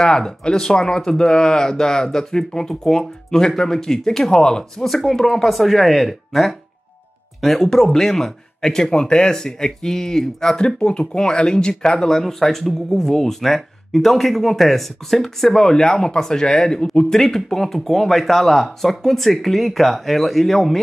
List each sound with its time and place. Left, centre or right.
0.0 s speech: centre
4.8 s speech: centre